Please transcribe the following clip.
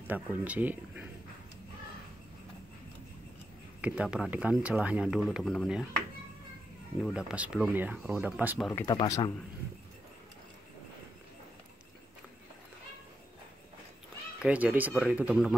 Kita kunci. Kita perhatikan celahnya dulu teman-teman ya. Ini udah pas belum ya? Kalau udah pas baru kita pasang. Oke, jadi seperti itu teman-teman.